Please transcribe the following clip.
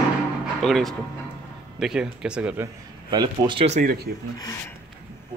पकड़िए इसको, देखिए कैसे कर रहे हैं। पहले पोस्चर सही रखिए अपना।